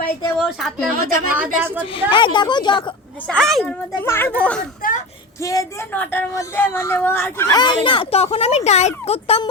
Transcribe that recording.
বাড়িতে ও 7টার মধ্যে খাওয়া দাওয়া করতো। এই দেখো যখন 7টার মধ্যে খাওয়া দাওয়া করতো, খেয়ে দিয়ে 9টার মধ্যে মানে ও আর কিছু এই না, তখন আমি ডায়েট করতাম।